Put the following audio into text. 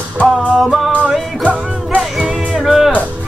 思い込んでいる。